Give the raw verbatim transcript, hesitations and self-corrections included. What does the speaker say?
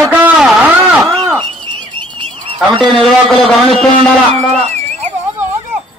Committee నిర్వాహకులు గమనిస్తూ ఉండాలా.